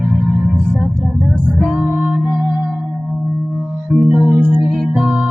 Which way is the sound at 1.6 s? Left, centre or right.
Right.